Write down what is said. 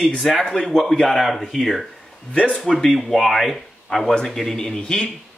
Exactly what we got out of the heater. This would be why I wasn't getting any heat.